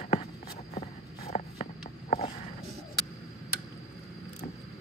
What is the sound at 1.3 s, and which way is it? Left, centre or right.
Walk, centre.